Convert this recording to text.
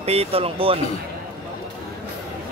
2-4។